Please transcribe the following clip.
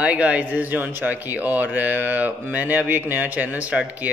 Hi guys, this is John Shaki और मैंने अभी एक नया चैनल स्टार्ट किया।